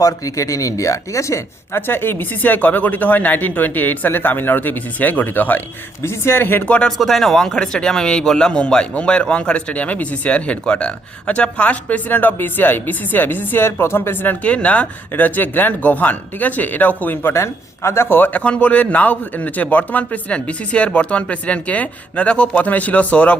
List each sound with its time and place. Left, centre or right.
0.3 s speech: left
1.7 s speech: left
6.0 s a man's voice: left
6.8 s speech: centre; by 14.2 s left
14.4 s speech: left
15.1 s speech: left
17.3 s a man's voice: left
18.6 s speech: left
20.3 s speech: left